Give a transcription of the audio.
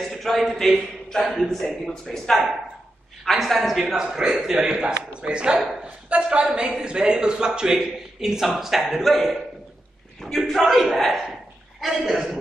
Is to try to do the same thing with space-time. Einstein has given us a great theory of classical space-time. Let's try to make these variables fluctuate in some standard way. You try that, and it doesn't